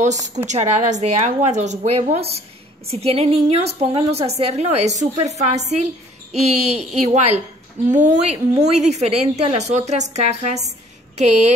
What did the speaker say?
2 cucharadas de agua, 2 huevos. Si tienen niños, pónganlos a hacerlo. Es súper fácil y igual, muy, muy diferente a las otras cajas que